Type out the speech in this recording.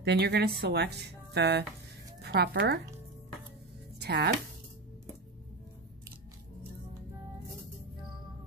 Then you're going to select the proper tab.